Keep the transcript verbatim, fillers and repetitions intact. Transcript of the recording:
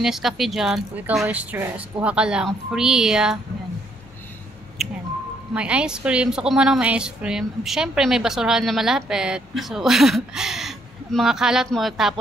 Nescafe dyan. Kung ikaw ay stress, kuha ka lang. Free. Ayan. Ayan. May ice cream. So, kumuha ng may ice cream. Siyempre, may basurahan na malapit. So, mga kalat mo, tapos.